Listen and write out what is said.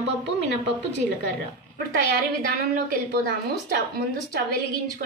పప్పు, మినపప్పు, జీలకర్ర. ఇప్పుడు తయారీ విధానంలోకి వెళ్ళిపోదాము. ముందు స్టవ్ వెలిగించుకొని.